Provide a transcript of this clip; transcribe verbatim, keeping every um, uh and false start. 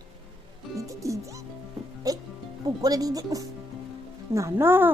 ইদি ইদি, এই করে দিয়েছে। না না।